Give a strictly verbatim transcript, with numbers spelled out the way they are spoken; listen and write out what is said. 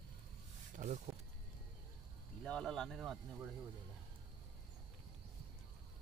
पीला वाला लाने रहो, इतने बड़े हो जाएगा।